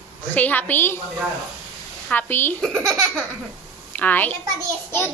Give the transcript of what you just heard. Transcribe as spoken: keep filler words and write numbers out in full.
Say happy? Happy? Ay.